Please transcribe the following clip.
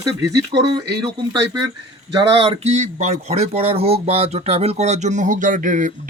Visit করো এইরকম টাইপের যারা আর কি বা ঘরে পড়ার হোক বা ট্রাভেল করার জন্য হোক, যারা।